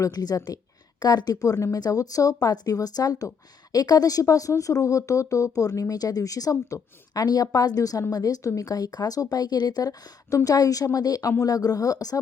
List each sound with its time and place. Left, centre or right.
0.0 s a woman's voice: left